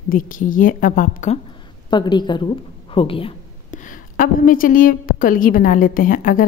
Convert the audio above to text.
देखिए ये अब आपका पगड़ी का रूप हो गया। अब हमें चलिए कलगी बना लेते हैं। अगर